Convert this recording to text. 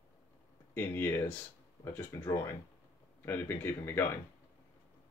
in years. I've just been drawing, and it's been keeping me going.